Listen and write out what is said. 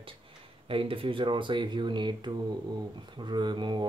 In the future also, if you need to remove